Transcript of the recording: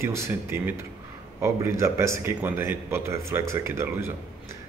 Centímetros. Olha o brilho da peça aqui quando a gente bota o reflexo aqui da luz, ó.